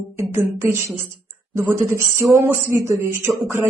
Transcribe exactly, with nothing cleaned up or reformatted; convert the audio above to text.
ідентичність, доводити всьому світові, що Україна.